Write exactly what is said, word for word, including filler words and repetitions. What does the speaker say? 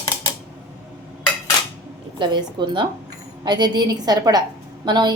ఇట్లా వేసుకుందాం. అయితే దీనికి సరిపడా మనం.